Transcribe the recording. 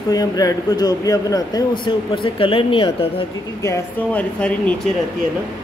को या ब्रेड को जो भी आप बनाते हैं उससे ऊपर से कलर नहीं आता था, क्योंकि गैस तो हमारी सारी नीचे रहती है ना।